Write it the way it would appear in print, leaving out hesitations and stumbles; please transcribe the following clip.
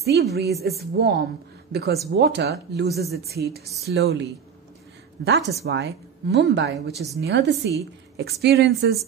Sea breeze is warm because water loses its heat slowly. That is why Mumbai, which is near the sea, experiences